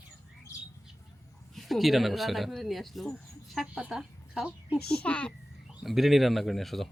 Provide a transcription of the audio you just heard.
কি রান্না করছো এটা? করে নিয়ে আসলো শাক পাতা, খাও। বিরিয়ানি রান্না করে নিয়ে আসো যাও।